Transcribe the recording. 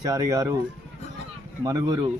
చారి గారు మణుగూరు.